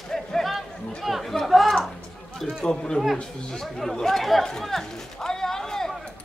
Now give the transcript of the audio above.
Че това поне хубаво, че физически не даде.